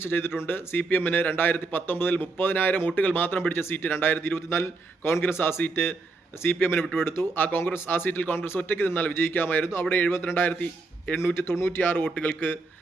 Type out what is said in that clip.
ചെയ്തിട്ടുണ്ട്. CPM-ന് 2019-ൽ 30,000 വോട്ടുകൾ മാത്രം പിടിച്ച സീറ്റ് 2024-ൽ കോൺഗ്രസ് ആ സീറ്റ് CPM-ന് വിട്ടുകൊടുത്തു. ആ സീറ്റിൽ കോൺഗ്രസ് ഒറ്റയ്ക്ക് നിന്നാൽ വിജയിക്കാമായിരുന്നു. അവിടെ 72,896 വോട്ടുകൾക്ക്